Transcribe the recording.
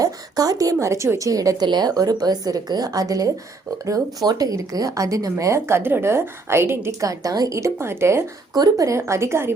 கார்த்தியை மறைச்சி வச்ச இடத்துல ஒரு பர்ஸ் இருக்கு. அதுல ஒரு போட்டோ இருக்கு. அது நம்ம கதிரோட ஐடென்டி கார்டு தான். இது பார்த்து குருபரன் அதிகாரி.